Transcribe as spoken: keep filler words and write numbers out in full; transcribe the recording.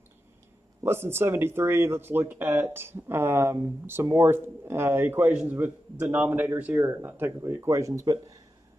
Lesson seventy-three, let's look at um, some more uh, equations with denominators here. Not technically equations, but